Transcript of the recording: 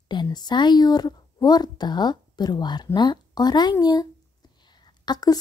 Dan sayur wortel berwarna oranye. Aku